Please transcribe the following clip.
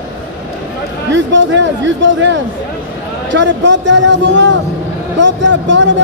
Use both hands, use both hands. Try to bump that elbow up. Bump that bottom.